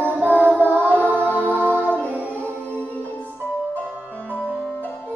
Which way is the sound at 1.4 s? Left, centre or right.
Right.